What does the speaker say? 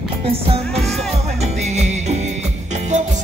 Pensando solo en ti.